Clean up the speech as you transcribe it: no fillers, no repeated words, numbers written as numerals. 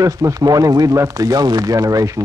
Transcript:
Christmas morning, we'd let the younger generation